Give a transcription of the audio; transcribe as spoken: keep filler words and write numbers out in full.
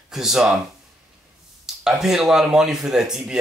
Because um, I paid a lot of money for that D B.